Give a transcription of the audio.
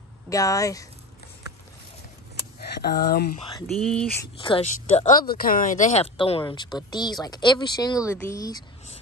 Guys, these, because the other kind, they have thorns, but these, like every single of these